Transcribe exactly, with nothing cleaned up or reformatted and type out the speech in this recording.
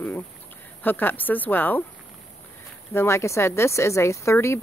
hookups as well. Then, like I said, this is a thirty